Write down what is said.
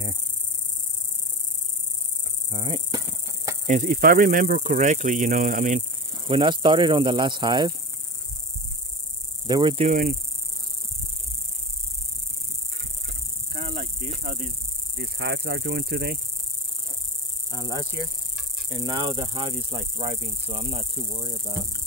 All right. And if I remember correctly, you know, I mean, when I started on the last hive, they were doing kind of like this, how these hives are doing today, last year. And now the hive is like thriving, so I'm not too worried about.